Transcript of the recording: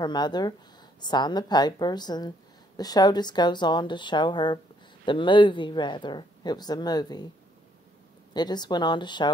Her mother signed the papers, and the show just goes on to show her, the movie rather, it was a movie. It just went on to show